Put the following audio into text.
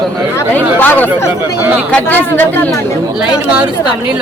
Line బాగా వస్తుంది. Cut చేసిన తర్వాత లైన్ మారుస్తాం, నీళ్ళు.